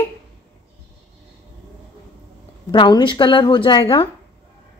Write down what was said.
Brownish colour हो जाएगा।